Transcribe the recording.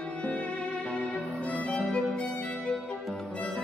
(no speech)